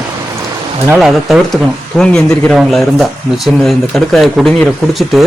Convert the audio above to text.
அதனால் அதை தவிர்த்துக்கணும். தூங்கி எந்திரிக்கிறவங்களா இருந்தால் இந்த கடுக்காய குடிநீரை குடிச்சிட்டு.